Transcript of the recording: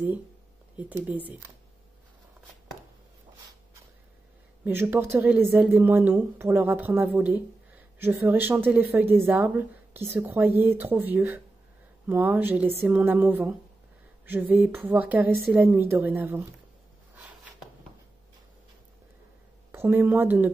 Et tes baisers. Mais je porterai les ailes des moineaux pour leur apprendre à voler. Je ferai chanter les feuilles des arbres qui se croyaient trop vieux. Moi, j'ai laissé mon âme au vent. Je vais pouvoir caresser la nuit dorénavant. Promets-moi de ne